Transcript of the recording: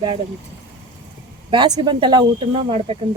ಬ್ಯಾಡ ಅಂತ. ಬ್ಯಾಸ್ಗೆ ಬಂತಲ್ಲ, ಊಟನ ಮಾಡ್ಬೇಕಂದ್ರೆ.